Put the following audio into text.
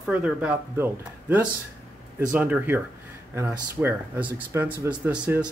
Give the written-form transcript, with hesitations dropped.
Further about the build. This is under here, and I swear, as expensive as this is,